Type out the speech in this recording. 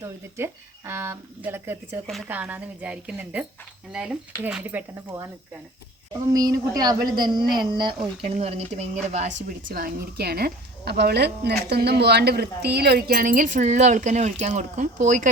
തൊഴുതിട്ട് വിളക്ക് കത്തിച്ചതൊക്കെ ഒന്ന് കാണാമെന്ന് വിചാരിക്കുന്നുണ്ട്. എന്തായാലും ഇത് കഴിഞ്ഞിട്ട് പെട്ടെന്ന് പോകാൻ നിൽക്കുകയാണ്. അപ്പം മീനുക്കുട്ടി അവൾ തന്നെ എണ്ണ ഒഴിക്കണം എന്ന് പറഞ്ഞിട്ട് ഭയങ്കര വാശി പിടിച്ച് വാങ്ങിയിരിക്കുകയാണ്. അപ്പോൾ അവൾ നിലത്തൊന്നും പോകാണ്ട് വൃത്തിയിൽ ഒഴിക്കുകയാണെങ്കിൽ ഫുള്ളും അവൾക്ക് തന്നെ ഒഴിക്കാൻ കൊടുക്കും. പോയി.